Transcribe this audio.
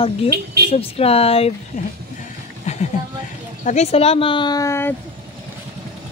Mag-subscribe. Okay, salamat.